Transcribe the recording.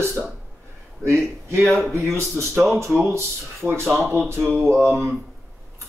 System. Here we use the stone tools, for example, to